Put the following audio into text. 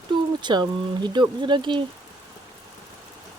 Tu macam hidup je lagi.